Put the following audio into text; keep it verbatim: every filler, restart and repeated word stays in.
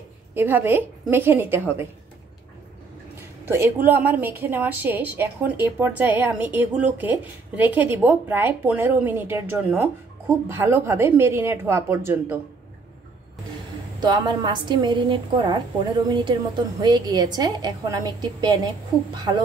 এভাবে মেখে নিতে হবে। তো এগুলো আমার মেখে নেওয়া শেষ। এখন এ পর্যায়ে আমি এগুলোকে রেখে দিব প্রায় পনেরো মিনিটের জন্য, খুব ভালোভাবে মেরিনেট হওয়া পর্যন্ত। তো আমার মাছটি মেরিনেট করার পনেরো মিনিটের মতন হয়ে গিয়েছে। এখন আমি একটি প্যানে খুব ভালো